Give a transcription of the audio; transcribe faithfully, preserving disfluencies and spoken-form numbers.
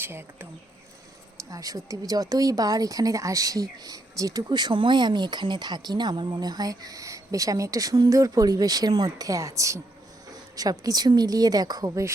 একদম। আর সত্যি যতই বার এখানে আসি, যেটুকু সময় আমি এখানে থাকি না, আমার মনে হয় বেশ আমি একটা সুন্দর পরিবেশের মধ্যে আছি। সব কিছু মিলিয়ে দেখো বেশ।